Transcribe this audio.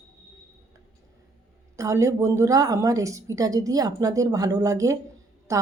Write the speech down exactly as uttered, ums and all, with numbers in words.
তাহলে বন্ধুরা, আমার রেসিপিটা যদি আপনাদের ভালো লাগে।